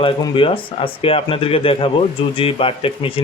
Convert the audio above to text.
আলাইকুম ভিউয়ার্স, আজকে আপনাদেরকে দেখাবো জুজি বারটেক মেশিন।